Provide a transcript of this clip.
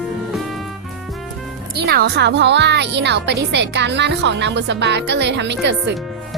อีเหนาค่ะ เพราะว่าอีเหนาปฏิเสธการมั่นของนางบุษบาก็เลยทำให้เกิดศึก